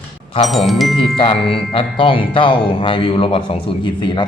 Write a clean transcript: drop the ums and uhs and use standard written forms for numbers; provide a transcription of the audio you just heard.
ครับผมวิธีการ add กล้องเจ้า HiView Robot 20-4นะ